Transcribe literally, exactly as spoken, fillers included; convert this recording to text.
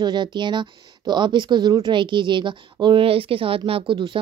हो जाती है ना, तो आप इसको ज़रूर ट्राई कीजिएगा। और इसके साथ मैं आपको दूसरा।